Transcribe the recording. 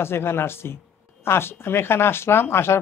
কাছে এখানে আসছি। আমি এখানে আসলাম, আসার।